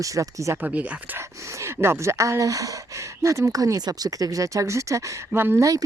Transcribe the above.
Środki zapobiegawcze. Dobrze, ale na tym koniec o przykrych rzeczach. Życzę Wam najpiękniejszego.